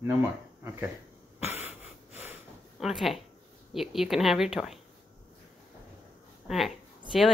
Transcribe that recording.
No more. Okay. Okay. You can have your toy. All right. See you later.